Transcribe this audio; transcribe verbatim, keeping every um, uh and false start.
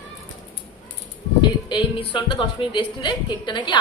এই মিশ্রণটা দশ মিনিট রেস্ট নিলে কেকটা নাকি।